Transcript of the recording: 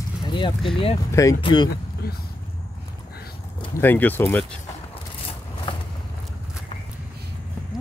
अरे आपके लिए। Thank you, thank you so much.